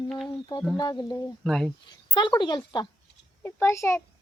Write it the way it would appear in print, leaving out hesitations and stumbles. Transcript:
नाही, काय तर लागले. नाही. काल कुठे गेलता?